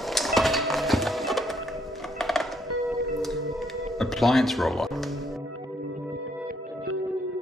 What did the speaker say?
Appliance roller.